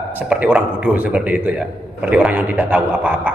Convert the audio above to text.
Seperti orang bodoh seperti itu ya, seperti orang yang tidak tahu apa-apa.